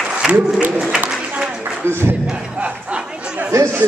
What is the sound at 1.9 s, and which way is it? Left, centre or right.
Speech, right.